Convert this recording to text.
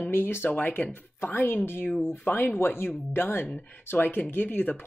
Me so I can find you, find what you've done, so I can give you the